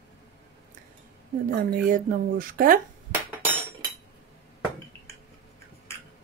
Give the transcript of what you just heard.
Dodamy jedną łyżkę.